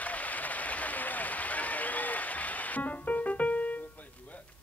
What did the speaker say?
We'll play a duet.